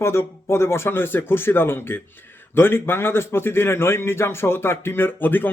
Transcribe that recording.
পদে বসানো হয়েছে খুরশিদ আলমকে। দৈনিক বাংলাদেশ প্রতিদিনে নঈম নিজাম সহ তার টিমের অধিকাংশ।